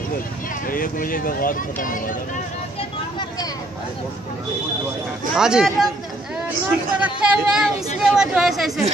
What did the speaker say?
1 बजे के बाद खत्म हुआ था। हाँ जी। नोट को रखे हुए हैं, इसलिए वो जो है ऐसे।